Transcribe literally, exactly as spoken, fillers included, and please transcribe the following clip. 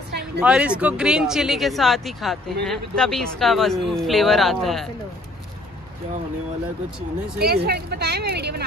और इसको green chilli के साथ ही खाते हैं, तभी इसका फ्लेवर आता है। क्या होने वाला है? कुछ नहीं, सही है। बताएं, मैं वीडियो बना।